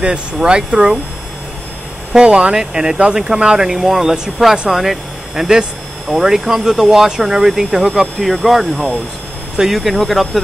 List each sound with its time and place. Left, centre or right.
0.0 s speech: centre
2.1 s speech: centre
8.7 s speech: left
9.8 s speech: centre